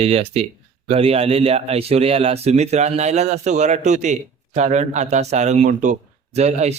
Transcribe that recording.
असते. घरी आलेल्या ऐश्वर्याला सुमित्रा नाईलाज असतो घरात ठेवते, कारण आता सारंग म्हणतो जर.